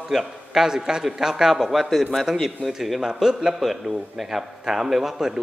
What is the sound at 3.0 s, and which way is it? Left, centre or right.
A man's voice, centre.